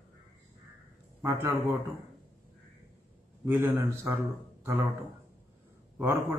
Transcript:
మాట్లాడుకోవటం, వీలైనన్ని సార్లు కలవటం, వారు కూడా.